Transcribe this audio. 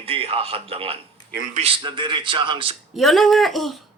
Hindi hahadlangan. Imbis na diretsahang Yun na nga eh.